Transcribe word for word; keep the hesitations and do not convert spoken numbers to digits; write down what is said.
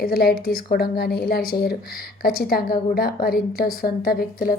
ఏదో లైట్ తీసుకోవడం కానీ ఇలా చేయరు. ఖచ్చితంగా కూడా వారి ఇంట్లో సొంత వ్యక్తులకు.